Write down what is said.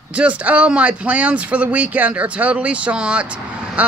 Just, oh, my plans for the weekend are totally shot.